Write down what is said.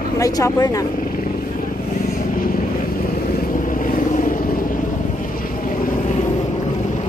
May chopper na.